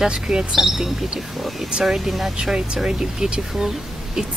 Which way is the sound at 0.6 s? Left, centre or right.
Centre.